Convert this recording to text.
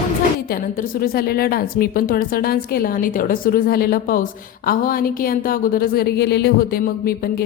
झाली. त्यानंतर सुरू झालेला डान्स, मी पण थोडासा डान्स केला आणि तेवढा सुरू झालेला पाऊस. आहो आणि कियान तर अगोदरच घरी गेलेले होते. मग मी पण गेले.